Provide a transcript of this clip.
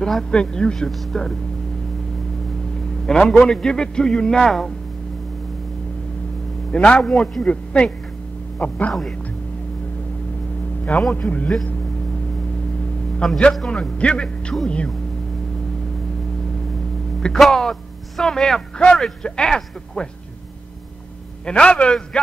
That I think you should study. And I'm going to give it to you now. And I want you to think about it. And I want you to listen. I'm just going to give it to you. Because some have courage to ask the question, and others got